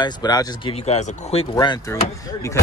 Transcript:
But I'll just give you guys a quick run through because